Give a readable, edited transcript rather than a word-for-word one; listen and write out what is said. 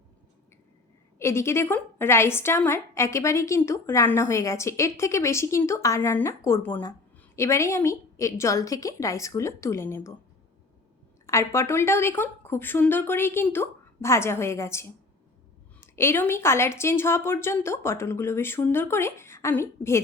এদিকে দেখুন রাইসটা আমার একেবারেই কিন্তু রান্না হয়ে গেছে, এর থেকে বেশি কিন্তু আর রান্না করব না। এবারেই আমি জল থেকে রাইসগুলো তুলে নেব। আর পটলটাও দেখুন খুব সুন্দর করেই কিন্তু ভাজা হয়ে গেছে। এইরকমই কালার চেঞ্জ হওয়া পর্যন্ত পটলগুলো বেশ সুন্দর করে আমি ভেজে।